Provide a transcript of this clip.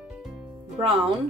Brown.